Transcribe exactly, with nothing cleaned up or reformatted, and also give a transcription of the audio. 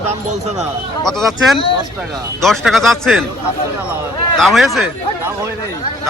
দাম বলছে না। কত যাচ্ছেন? দশ টাকা। দশ টাকা যাচ্ছেন। দাম হয়েছে? দাম হয়নি।